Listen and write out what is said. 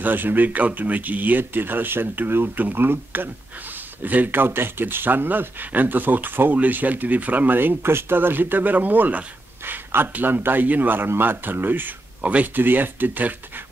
Það sem við gátum ekki étið, það sendum við út um gluggann. Þeir gátu ekkert sannað, enda þótt fólið héldi því fram að einhvers staðar hlyti að vera molar. Allan daginn var hann matarlaus og veitti því eftirtekt.